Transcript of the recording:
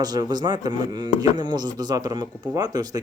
Каже, ви знаєте, я не можу з дозаторами купувати ось такі.